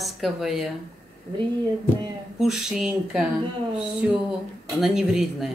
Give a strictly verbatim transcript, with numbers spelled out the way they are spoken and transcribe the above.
Ласковая. Вредная. Пушинка. Да. Все. Она не вредная.